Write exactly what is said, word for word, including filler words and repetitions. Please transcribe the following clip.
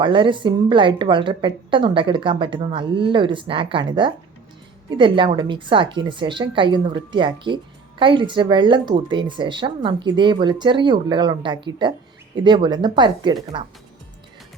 വളരെ സിമ്പിളായിട്ട് വളരെ പെട്ടെന്ന് ഉണ്ടാക്കിയെടുക്കാൻ പറ്റുന്ന നല്ലൊരു സ്നാക്കാണിത്. ഇതെല്ലാം കൂടെ മിക്സ് ആക്കിയതിന് ശേഷം കൈയൊന്ന് വൃത്തിയാക്കി കയ്യിൽ ഇച്ചിരി വെള്ളം തൂത്തതിന് ശേഷം നമുക്ക് ഇതേപോലെ ചെറിയ ഉരുളകൾ ഉണ്ടാക്കിയിട്ട് ഇതേപോലെ ഒന്ന് പരത്തിയെടുക്കണം.